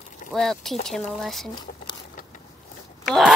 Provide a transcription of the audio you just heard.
We'll teach him a lesson.